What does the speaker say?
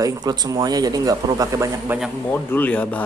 Include semuanya, jadi nggak perlu pakai banyak-banyak modul ya.